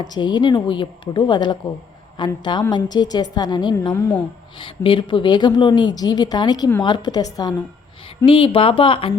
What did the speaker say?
చేయిని నువ్వు ఎప్పుడూ వదలకు. అంతా మంచే చేస్తానని నమ్ము. మెరుపు వేగంలో నీ జీవితానికి మార్పు తెస్తాను. నీ బాబా.